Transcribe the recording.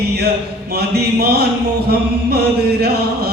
മതിമാൻ Muhammad.